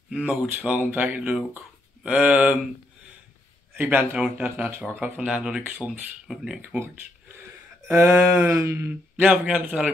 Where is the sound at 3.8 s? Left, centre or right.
Right.